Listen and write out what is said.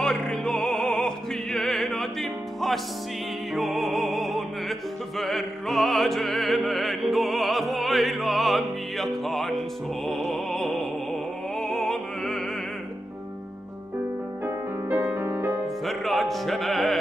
Giorno piena di passione verrà gemendo a voi la mia canzone. Verrà gemendo.